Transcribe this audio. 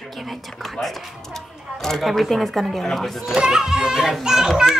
Give it to Constant. Everything is gonna get lost.